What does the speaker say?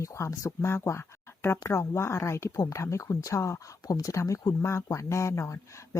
มีความสุขมากกว่า รับรองว่าอะไรที่ผมทำให้คุณชอบ ผมจะทำให้คุณมากกว่าแน่นอน